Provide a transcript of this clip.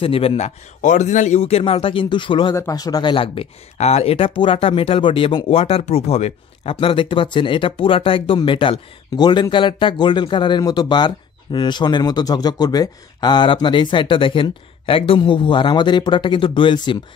নেবেন না। অরিজিনাল ইউকের মালটা কিন্তু 16,500 টাকায় লাগবে। আর এটা পুরাটা মেটাল বডি এবং ওয়াটার প্রুফ হবে। আপনারা দেখতে পাচ্ছেন এটা পুরাটা একদম মেটাল, গোল্ডেন কালারটা গোল্ডেন কালারের মতো বার, স্বর্ণের মতো ঝকঝক করবে। আর আপনার এই সাইডটা দেখেন একদম হুবহু। আর আমাদের এই প্রোডাক্টটা কিন্তু ডুয়েল সিম।